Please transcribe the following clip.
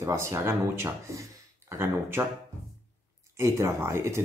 Te passi la cannuccia e te la fai e te.